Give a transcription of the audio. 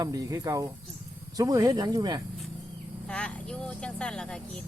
ำดีคือเก่า ซุมื้อเฮ็ดหยังอยู่แม่ ค่ะอยู่จังสั้นล่ะค่ะกรีด